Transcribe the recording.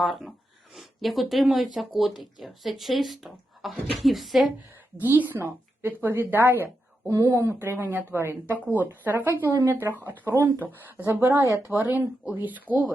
Гарно, як утримуються котики, все чисто, і все дійсно відповідає умовам утримання тварин. Так от, в 40 кілометрах від фронту забирає тварин у військових.